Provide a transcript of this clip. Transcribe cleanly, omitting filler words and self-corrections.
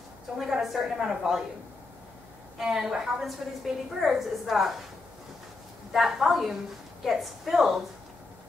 It's only got a certain amount of volume. And what happens for these baby birds is that that volume gets filled.